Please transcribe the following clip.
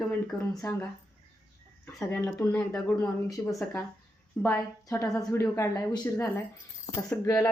Comment करून सांगा. सगळ्यांना पुन्हा एकदा गुड मॉर्निंग, शुभ सकाळ, बाय. छोटासाच व्हिडिओ काढला आहे, उशीर झाला आहे. आता सगळं.